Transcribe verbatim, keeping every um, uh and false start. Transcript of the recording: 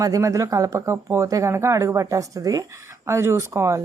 మధ్య మధ్యలో కలపకపోతే కనుక అడుగు పట్టేస్తుంది, అది చూసుకోవాలి.